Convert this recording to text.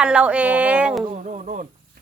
านเราเอง โน่นโน่นโน่น